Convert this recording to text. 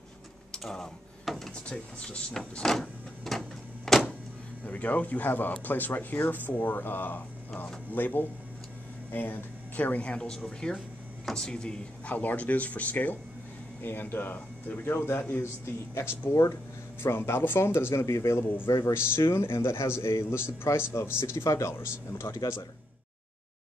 Let's just snap this in here. There we go. You have a place right here for label and carrying handles over here. You can see how large it is for scale. And there we go. That is the X-Board from Battle Foam that is going to be available very, very soon, and that has a listed price of $65. And we'll talk to you guys later.